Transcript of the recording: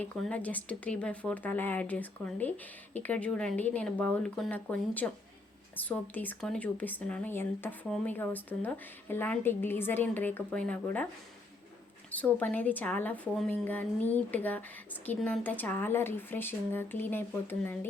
లేకుండా జస్ట్ 3/4 అలా యాడ్ చేసుకోండి. ఇక్కడ చూడండి, నేను బౌల్కున్న కొంచెం సోప్ తీసుకొని చూపిస్తున్నాను ఎంత ఫోమీగా వస్తుందో. ఎలాంటి గ్లీజరిన్ లేకపోయినా కూడా సోప్ అనేది చాలా ఫోమింగ్గా, నీట్గా, స్కిన్ అంతా చాలా రిఫ్రెషింగ్గా క్లీన్ అయిపోతుందండి.